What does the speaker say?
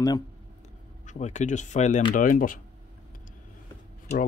Them. Probably could just file them down, but for all